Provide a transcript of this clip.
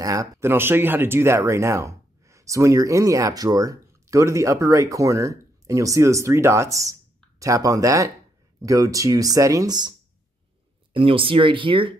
App, then I'll show you how to do that right now. So when you're in the app drawer, go to the upper right corner and you'll see those three dots. Tap on that, go to settings, and you'll see right here,